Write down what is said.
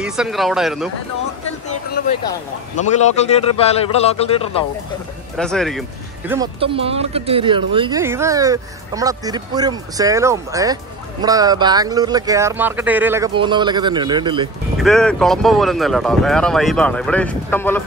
Decent ക്രൗഡായിരുന്നു. നമുക്ക് local തിയേറ്ററിൽ പോയാലോ, ഇവിടെ ലോക്കൽ തിയേറ്റർ ഉണ്ടാവും, രസമായിരിക്കും. ഇത് മൊത്തം മാർക്കറ്റ് ഏരിയ ആണ്. നോക്കിയേ, ഇത് നമ്മുടെ തിരുപ്പൂരും സേലവും നമ്മുടെ ബാംഗ്ലൂരിലെ KR market ഏരിയയിലൊക്കെ പോകുന്ന പോലൊക്കെ തന്നെയുണ്ട്, കണ്ടില്ലേ? ഇത് കൊളംബോ പോലൊന്നുമല്ല കേട്ടോ, വേറെ വൈബാണ്. ഇവിടെ ഇഷ്ടം പോലെ.